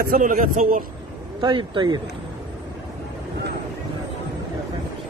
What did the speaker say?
تصلي ولا جاي تصور؟ طيب.